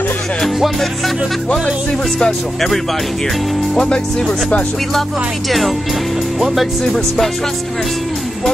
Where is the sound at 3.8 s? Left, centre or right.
Left.